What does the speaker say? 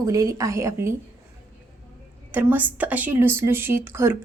फुगलेली आहे आपली. तर मस्त अशी लुसलुशीत.